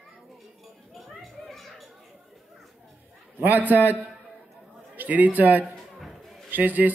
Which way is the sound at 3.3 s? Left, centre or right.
Right.